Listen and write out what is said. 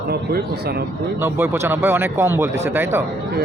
90 95। 90 95, অনেক কম বলতেছে, তাই তো?